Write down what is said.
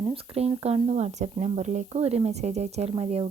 സ്ക്രീനിൽ കാണുന്ന വാട്സപ്പ് നമ്പറിലേക്ക് ഒരു മെസ്സേജ് അയച്ചാൽ മതിയാവും.